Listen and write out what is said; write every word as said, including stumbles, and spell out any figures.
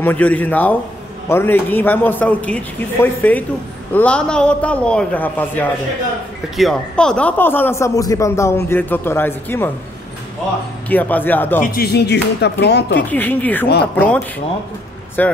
Comandinho original. Agora o Neguinho vai mostrar o kit que foi feito lá na outra loja, rapaziada. Aqui, ó. Ó, dá uma pausada nessa música aí pra não dar um direitos autorais aqui, mano. Ó. Aqui, rapaziada, ó. Kitzinho de junta pronto, ó. Kitzinho de junta ó, pronto. Pronto. Certo.